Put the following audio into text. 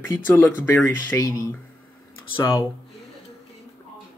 Pizza looks very shady. So.